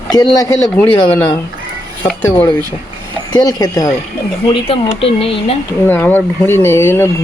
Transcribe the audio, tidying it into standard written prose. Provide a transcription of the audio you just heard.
তেল না খেলে ভুঁড়ি হবে না, সবথেকে বড় বিষয় তেল খেতে হবে। ভুঁড়ি তো মোটে নেই না। না, আমার ভুঁড়ি নেই, ওই জন্য।